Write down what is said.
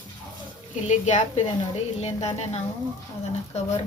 ಇಲ್ಲಿ ಗ್ಯಾಪ್ ಇದೆ ನೋಡಿ, ಇಲ್ಲಿಂದಾನೇ ನಾವು ಅದನ್ನು ಕವರ್.